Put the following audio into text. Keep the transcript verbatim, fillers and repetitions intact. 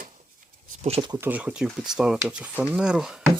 Спочатку теж хотів підставити цю фанеру.